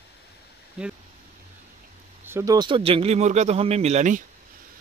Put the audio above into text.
सो दोस्तों, जंगली मुर्गा तो हमें मिला नहीं।